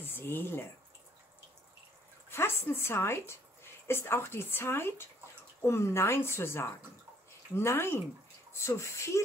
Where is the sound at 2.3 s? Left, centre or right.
Left.